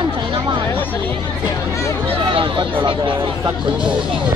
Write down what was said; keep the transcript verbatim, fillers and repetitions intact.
In avanti. No, infatti la, il sacco è poco.